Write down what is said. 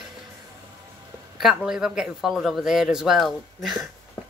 Can't believe I'm getting followed over there as well.